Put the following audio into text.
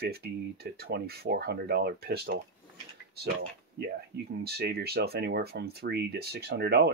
$1,550 to $2,400 pistol. So yeah, you can save yourself anywhere from $300 to $600.